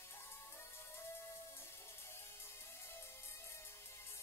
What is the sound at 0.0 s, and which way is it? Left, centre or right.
Music, left.